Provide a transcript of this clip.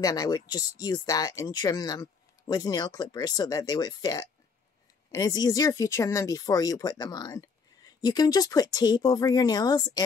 Then I would just use that and trim them with nail clippers so that they would fit. And it's easier if you trim them before you put them on. You can just put tape over your nails.